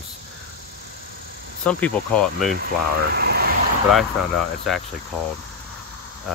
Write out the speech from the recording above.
Some people call it moonflower, but I found out it's actually called